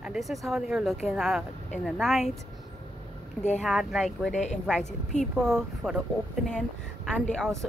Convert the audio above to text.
And this is how they're looking out in the night. They had like where they invited people for the opening, and they also